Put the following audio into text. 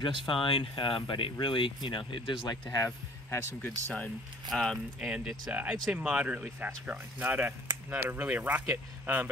Just fine, but it really, you know, it does like to have some good sun, and it's, I'd say moderately fast growing. Not a really a rocket, but